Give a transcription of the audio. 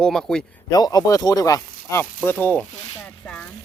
รมาคุย เดี๋ยวเอาเบอร์โทรดีกว่าอ้าวเบอร์โทร 083